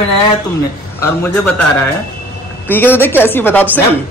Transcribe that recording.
बनाया है तुमने और मुझे बता रहा है। पी के तो देख कैसी, बता तो सही।